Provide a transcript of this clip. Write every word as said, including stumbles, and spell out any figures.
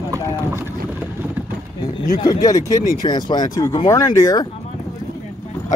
You could get a kidney transplant too. Good morning, dear.